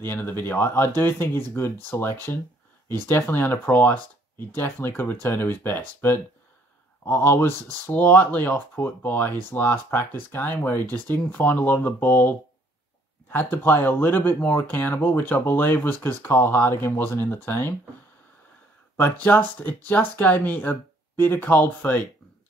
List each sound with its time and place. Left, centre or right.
0.0 s speech: left
19.2 s speech: left